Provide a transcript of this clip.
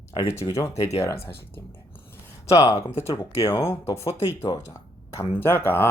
알겠지, 그죠? that 이하라는 사실 때문에. 자, 그럼 that절 볼게요. The potato. 자, 감자가.